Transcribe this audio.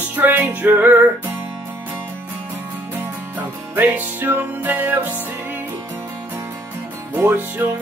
Stranger, a face you'll never see, voice you'll